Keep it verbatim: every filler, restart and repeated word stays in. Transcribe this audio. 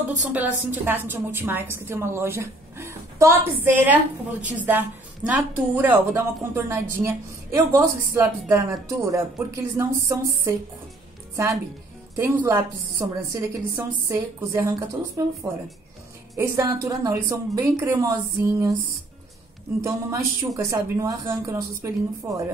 Produtos são pela Cintia, tá? Cintia Multimarcas, que tem uma loja topzera com produtinhos da Natura, ó. Vou dar uma contornadinha. Eu gosto desses lápis da Natura porque eles não são secos, sabe? Tem uns lápis de sobrancelha que eles são secos e arranca todos os pelos fora. Esses da Natura não, eles são bem cremosinhos. Então não machuca, sabe? Não arranca nossos pelinhos fora.